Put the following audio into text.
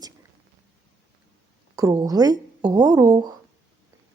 Круглий горох.